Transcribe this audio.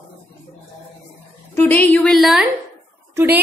Today you will learn. Today.